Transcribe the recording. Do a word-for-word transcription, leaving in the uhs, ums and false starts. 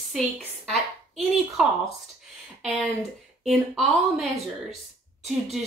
Seeks at any cost and in all measures to